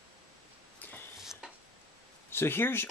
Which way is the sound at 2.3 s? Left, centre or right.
Left.